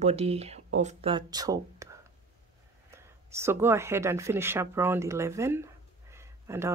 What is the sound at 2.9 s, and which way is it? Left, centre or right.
Speech, centre.